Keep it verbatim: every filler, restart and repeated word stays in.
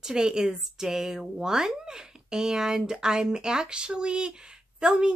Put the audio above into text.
Today is day one, and I'm actually filming